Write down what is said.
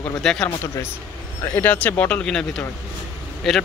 করবে, দেখার মতো ড্রেস। আর এটা হচ্ছে বটল গ্রিনের ভিতরে, এটার।